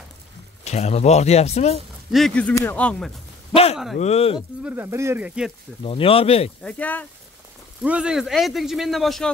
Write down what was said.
Kami bor deyapsizmi? 200 ming ong mana. Bor. 31 dan bir yerga ketdi. Doniyorbek. Aka, o'zingiz aytingchi, mendan boshqa.